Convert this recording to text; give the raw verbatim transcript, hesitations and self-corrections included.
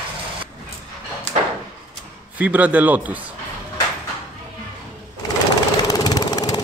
Fibră de lotus.